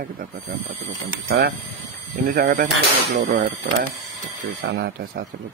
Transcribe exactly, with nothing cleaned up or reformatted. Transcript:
Kita buatkan satu lubang di sana. Ini saya tes peluru Hercules. Di sana ada satu lubang.